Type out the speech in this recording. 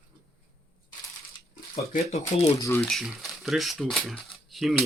Пакет охолоджуючий. Три штуки. Хімічний.